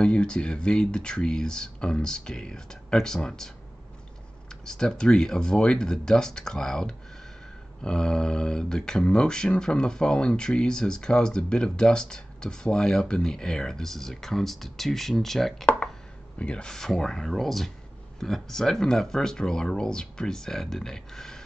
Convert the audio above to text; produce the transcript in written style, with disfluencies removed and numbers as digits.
You to evade the trees unscathed. Excellent. Step 3, avoid the dust cloud. The commotion from the falling trees has caused a bit of dust to fly up in the air. This is a constitution check. We get a 4. Our rolls, aside from that first roll, our rolls are pretty sad today.